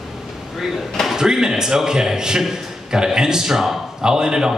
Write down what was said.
3 minutes. 3 minutes, okay. Gotta end strong. I'll end it on.